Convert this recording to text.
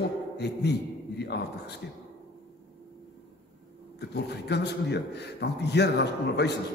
God het nie hierdie aarde geskep. Dit word vir die kinders geleer. Dank die Here, daar's onderwysers.